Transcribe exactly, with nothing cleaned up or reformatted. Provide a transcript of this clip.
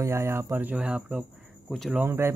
या यहाँ पर जो है आप लोग कुछ लॉन्ग ड्राइव।